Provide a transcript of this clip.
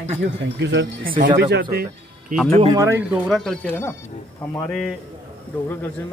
Thank you sir. हम भी चाहते हैं कि जो हमारा एक डोगरा कल्चर है ना, हमारे डोगरा कल्चर में।